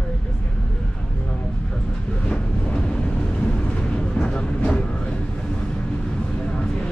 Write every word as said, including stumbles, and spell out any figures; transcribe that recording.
No, it's perfect.